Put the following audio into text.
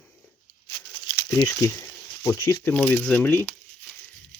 Трішки почистимо від землі.